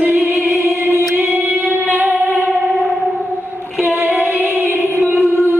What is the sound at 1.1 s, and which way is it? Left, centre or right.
Music, right.